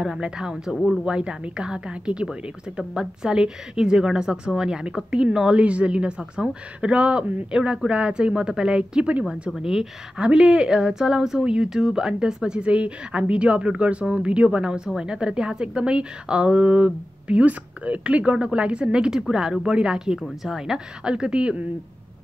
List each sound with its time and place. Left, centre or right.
0.0 s a woman's voice: centre